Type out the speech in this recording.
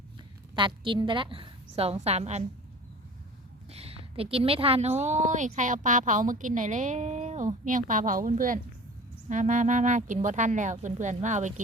ตัดกินไปละสองสามอัน แต่กินไม่ทัน โอ้ย ใครเอาปลาเผามากินหน่อยเร็วเมี่ยงปลาเผาเพื่อนๆ มามามามากินบ่ทันแล้วเพื่อนๆมาเอาไปกิน